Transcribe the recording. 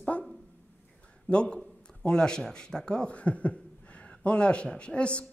Pas? Donc, on la cherche, d'accord? On la cherche. Est-ce